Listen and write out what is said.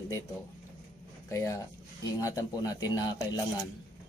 Dito. Kaya iingatan po natin na kailangan.